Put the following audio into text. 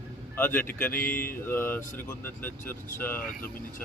आज या ठिकाणी श्रीगोंद्यातल्या चर्चच्या जमिनीच्या.